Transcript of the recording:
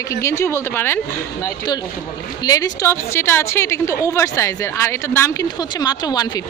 গেঞ্জিও বলতে পারেন। তো লেডিস টপস যেটা আছে এটা কিন্তু ওভার সাইজের, আর এটার দাম কিন্তু হচ্ছে মাত্র 150।